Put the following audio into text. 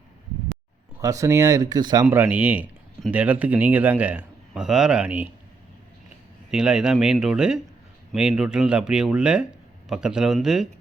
வாசனையாக இருக்குது சாம்பிராணி. இந்த இடத்துக்கு நீங்கள் தாங்க மகாராணி. சரிங்களா? இதுதான் main road. Main ரோட்டிலேருந்து அப்படியே உள்ள பக்கத்தில் வந்து.